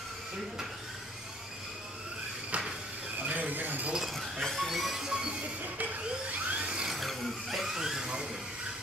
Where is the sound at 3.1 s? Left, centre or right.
Right.